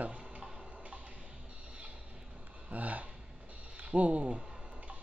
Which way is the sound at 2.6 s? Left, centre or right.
Right.